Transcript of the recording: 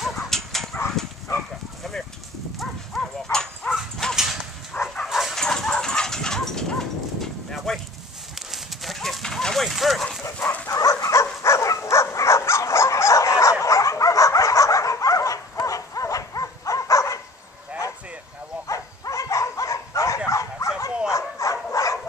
Walk out. Come here. Now walk out. Now wait. Now wait. Hurry. That's it. Now walk out. Walk out. That's that boy.